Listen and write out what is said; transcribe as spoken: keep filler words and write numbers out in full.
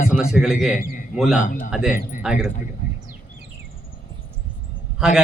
ಸಮಸ್ಯೆಗಳಿಗೆ ಮೂಲ ಅದೇ ಆಗಿರುತ್ತದೆ. ಹಾಗಾಗಿ.